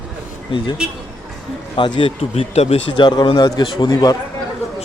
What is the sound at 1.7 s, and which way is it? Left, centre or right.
A man's voice, left.